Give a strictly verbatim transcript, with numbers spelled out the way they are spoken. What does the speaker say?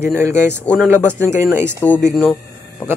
Engine oil guys. Unang labas din kayo na is tubig, no. Pagka